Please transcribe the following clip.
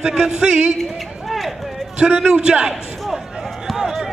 To concede to the New Jacks.